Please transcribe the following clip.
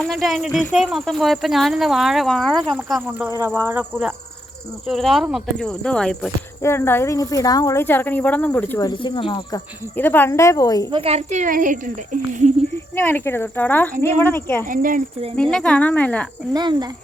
എന്നിട്ട് അതിന്റെ ഡിസൈൻ മൊത്തം പോയപ്പോൾ ഞാനിന്ന് വാഴ വാഴ ചുമക്കാൻ കൊണ്ടുപോയതാ, വാഴക്കുല. ചുരിദാർ മൊത്തം ഇതുമായിപ്പോയി. ഇതുണ്ടോ, ഇത് ഇനിയിപ്പോൾ ഇടാൻ കൊള്ളി. ചെറുക്കൻ ഇവിടെ നിന്നും പിടിച്ചു വലിച്ചിങ്ങ് നോക്കാം. ഇത് പണ്ടേ പോയി. ഇപ്പൊ കറക്റ്റ് ഒരു വരയിട്ടുണ്ട്. ഇനി വലിക്കരുത് കേട്ടോടാ. നീ ഇവിടെ നിൽക്കാ. എന്റെ കാണിച്ചത്. നിന്നെ കാണാൻ മേല. എന്താ?